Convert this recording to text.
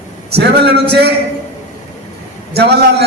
చేవెళ్ళ నుంచే జవహర్లాల్.